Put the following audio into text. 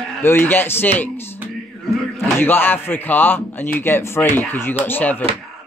Bill, you get 6. Because you got Africa, and you get 3 because you got 7.